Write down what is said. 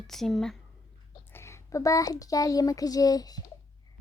Oturayım ben. Baba, hadi gel, yemek hazır.